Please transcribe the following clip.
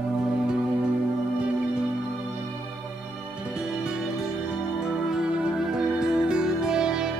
(no speech)